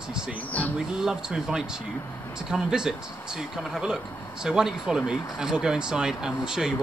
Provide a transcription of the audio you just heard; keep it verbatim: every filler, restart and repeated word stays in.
Scene, and we'd love to invite you to come and visit, to come and have a look. So why don't you follow me and we'll go inside and we'll show you what.